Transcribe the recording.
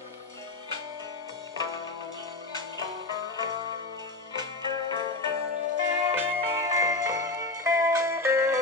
(no speech)